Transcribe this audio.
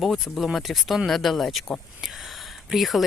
Богу, це було метрів 100 недалечко. Приїхали.